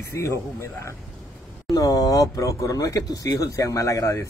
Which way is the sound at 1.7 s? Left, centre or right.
Left.